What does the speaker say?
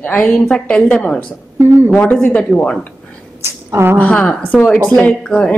I in fact tell them also, what is it that you want. So it's like.